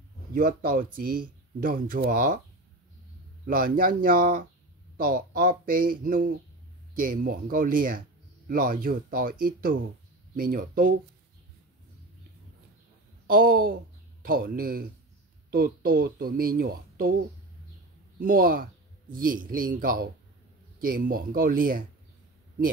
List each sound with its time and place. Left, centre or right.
0.3 s speech: right
3.4 s speech: right
13.3 s speech: right
18.2 s a man's voice: right